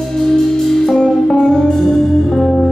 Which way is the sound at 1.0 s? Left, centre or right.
Centre.